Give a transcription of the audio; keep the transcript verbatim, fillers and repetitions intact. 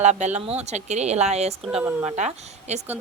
అలా బెల్లము చక్కెర ఇలా వేసుకుంటాం అనమాట. వేసుకున్న.